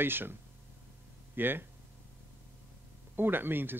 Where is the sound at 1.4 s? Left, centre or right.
Right.